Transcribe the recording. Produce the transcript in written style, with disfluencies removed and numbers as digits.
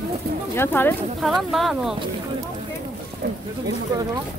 야, 잘했어. 잘한다, 너.